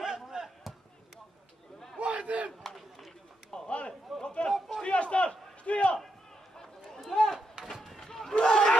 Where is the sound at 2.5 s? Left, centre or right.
Centre.